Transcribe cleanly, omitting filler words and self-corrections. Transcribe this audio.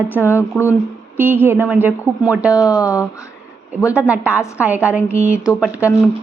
कडून पी घेणं म्हणजे खूप मोठं बोलतात ना टास्क आहे, कारण की तो पटकन.